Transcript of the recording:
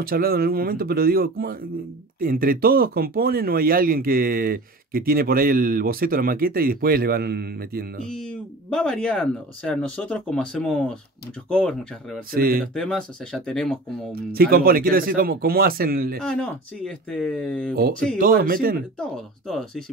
Charlado en algún momento, pero digo, ¿cómo entre todos componen o hay alguien que tiene por ahí el boceto, la maqueta y después le van metiendo? Y va variando, o sea, nosotros como hacemos muchos covers, muchas reversiones de los temas, o sea, ya tenemos como un... Sí, compone, quiero decir, cómo hacen. Ah, no, sí, ¿O todos meten? Siempre, todos, sí.